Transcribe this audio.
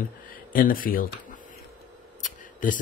in the field. This